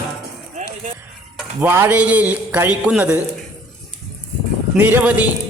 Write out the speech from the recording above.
വാഴയിലയിൽ കഴിക്കുന്നത് നിരവധി.